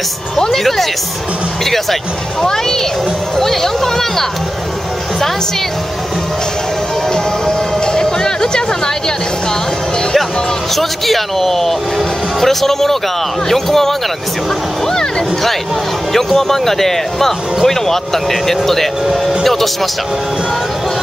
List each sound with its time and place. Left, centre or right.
0.5 s speech: centre
7.8 s music: left
10.7 s speech: centre
14.9 s speech: left
16.3 s speech: centre